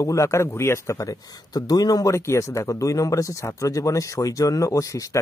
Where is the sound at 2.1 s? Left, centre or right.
Left.